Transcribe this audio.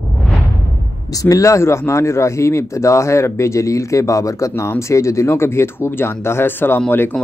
बिस्मिल्लाहिर्रहमानिर्रहीम। इब्तिदा है रब्बे जलील के बाबरकत नाम से, जो दिलों के भेद खूब जानता है। अस्सलाम वालेकुम।